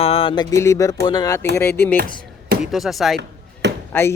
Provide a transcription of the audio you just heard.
Nag-deliver po ng ating ready mix dito sa site ay.